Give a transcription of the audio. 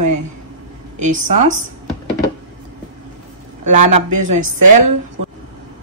Esans. La n ap bezwen sèl.